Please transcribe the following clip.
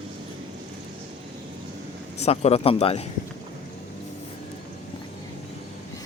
Сакура там далі.